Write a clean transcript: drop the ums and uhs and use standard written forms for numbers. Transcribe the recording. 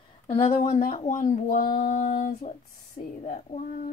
Another one, that one was, let's see, that one.